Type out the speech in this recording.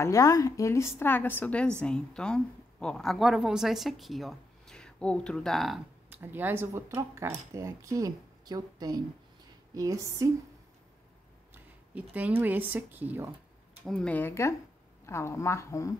Ele estraga seu desenho. Então, ó, agora eu vou usar esse aqui, ó. Outro da... Aliás, eu vou trocar até aqui, que eu tenho esse e tenho esse aqui, ó. O Mega, ah lá, o marrom.